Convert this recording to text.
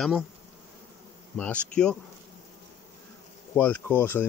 Maschio, qualcosa di